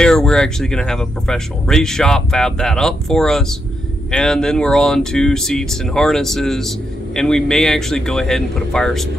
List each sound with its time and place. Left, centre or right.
0.0 s speech: centre